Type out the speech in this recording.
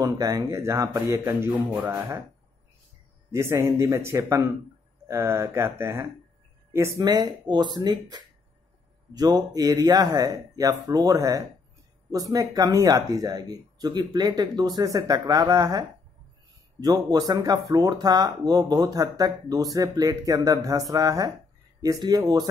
कहेंगे जहां पर ये कंज्यूम हो रहा है, जिसे हिंदी में क्षेपण कहते हैं। इसमें ओशनिक जो एरिया है या फ्लोर है उसमें कमी आती जाएगी, क्योंकि प्लेट एक दूसरे से टकरा रहा है। जो ओशन का फ्लोर था वो बहुत हद तक दूसरे प्लेट के अंदर धंस रहा है, इसलिए ओशन।